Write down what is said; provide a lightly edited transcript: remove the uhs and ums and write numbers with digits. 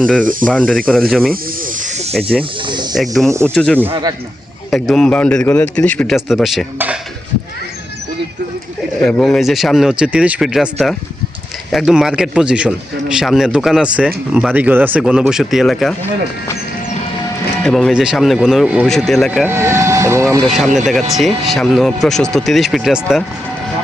Boundary করার জমি। এই যে একদম উঁচু জমি, একদম বাউন্ডারি করার 30 ফিট রাস্তার পাশে। এবং এই যে সামনে হচ্ছে 30 ফিট রাস্তা, একদম মার্কেট পজিশন। সামনে দোকান আছে, বাড়িঘর আছে, ঘনবসতি এলাকা। এবং এই যে সামনে ঘনবসতি এলাকা। এবং আমরা সামনে দেখাচ্ছি, সামনে প্রশস্ত 30 ফিট রাস্তা।